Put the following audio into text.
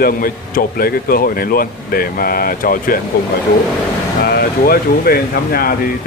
Dương mới chộp lấy cái cơ hội này luôn để mà trò chuyện cùng với chú. Chú ơi, chú về thăm nhà thì.